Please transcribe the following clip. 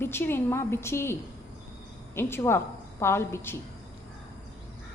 பிச்சி வேணுமா? பிச்சி எஞ்சி வா, பால் பிச்சி.